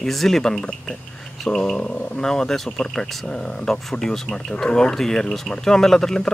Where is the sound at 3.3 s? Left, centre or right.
Centre.